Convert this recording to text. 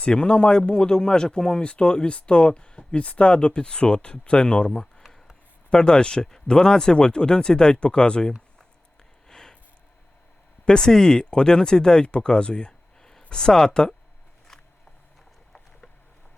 Воно має бути в межах, по-моєму, від 100 до 500. Це норма. Тепер далі. 12 вольт, 11,9 показує. PCI 11,9 показує. SATA.